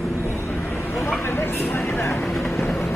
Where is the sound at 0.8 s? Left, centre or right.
Left.